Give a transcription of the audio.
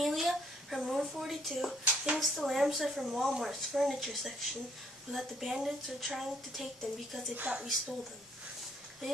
Amelia from room 42 thinks the lamps are from Walmart's furniture section, but that the bandits are trying to take them because they thought we stole them. They